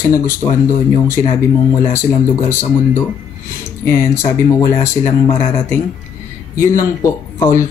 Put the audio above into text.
Nagustuhan doon yung sinabi mong wala silang lugar sa mundo and sabi mo wala silang mararating. Yun lang po, foul.